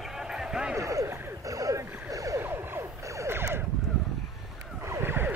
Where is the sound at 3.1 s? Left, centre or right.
Right.